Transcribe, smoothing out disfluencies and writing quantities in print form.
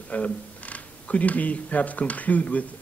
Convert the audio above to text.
Could you perhaps conclude with